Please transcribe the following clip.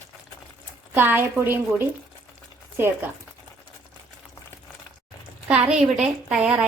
കായപ്പൊടിയും കൂടി ചേർക്കാം. കറി ഇവിടെ തയ്യാറായി.